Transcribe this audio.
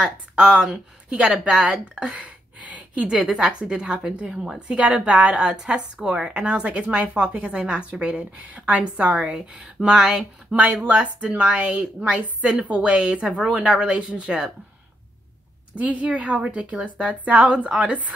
He got a bad, he did, this actually did happen to him once. He got a bad test score, and I was like, it's my fault because I masturbated. I'm sorry. My lust and my sinful ways have ruined our relationship. Do you hear how ridiculous that sounds, honestly?